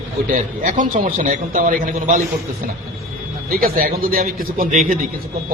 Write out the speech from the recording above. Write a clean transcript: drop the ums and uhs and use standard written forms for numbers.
ওইটাই আর কি। এখন সমস্যা নেই, এখন তো আমার এখানে কোনো বালি পড়তেছে না, ঠিক আছে। এখন যদি আমি কিছুক্ষণ রেখে দিই, কিছুক্ষণ।